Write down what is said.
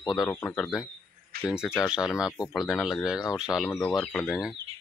पौधारोपण कर दें। 3 से 4 साल में आपको फल देना लग जाएगा और साल में 2 बार फल देंगे।